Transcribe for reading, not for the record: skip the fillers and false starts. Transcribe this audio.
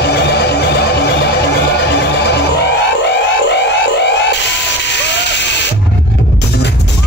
(no speech)